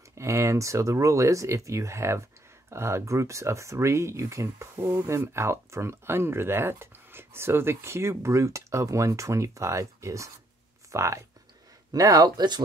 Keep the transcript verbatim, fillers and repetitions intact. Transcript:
And so the rule is if you have uh, groups of three, you can pull them out from under that. So the cube root of one twenty-five is five. Now let's look.